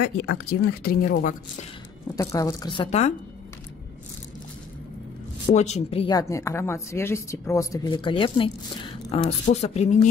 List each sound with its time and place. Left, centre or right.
0.0 s speech: left
2.1 s speech: centre
5.5 s speech: left